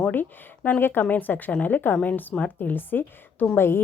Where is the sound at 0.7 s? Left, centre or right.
Left.